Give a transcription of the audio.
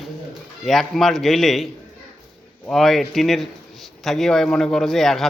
এক মাস গেলেই ওই টিনের থাকি ওই মনে করো যে এক হাত।